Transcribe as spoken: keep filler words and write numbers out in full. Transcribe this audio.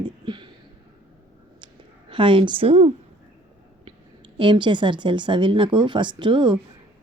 Hands ఏం చేశారు తెలుసా వీళ్ళు? నాకు ఫస్ట్.